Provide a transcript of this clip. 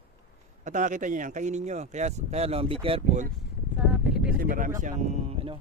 At nakakita niyo yan, kainin niyo. Kaya lang, be careful. Sa Pilipinas, kasi marami siyang ano.